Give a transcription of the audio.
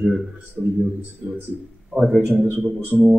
Jak jsi to viděl tu situaci? Ale Krejčan se super posunul.